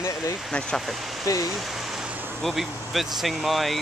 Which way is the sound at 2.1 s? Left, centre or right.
Right.